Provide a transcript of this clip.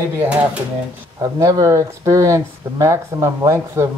Maybe a half an inch. I've never experienced the maximum length of